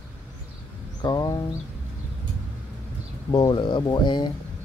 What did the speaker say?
Có bô lửa, bô e.